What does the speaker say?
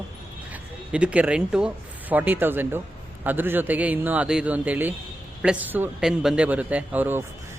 ಇದಕ್ಕೆ ರೆಂಟು 40,000. ಅದ್ರ ಜೊತೆಗೆ ಇನ್ನೂ ಅದು ಇದು ಅಂತೇಳಿ ಪ್ಲಸ್ಸು 10 ಬಂದೇ ಬರುತ್ತೆ ಅವರು.